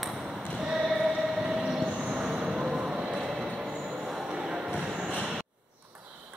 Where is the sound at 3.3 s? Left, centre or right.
Centre.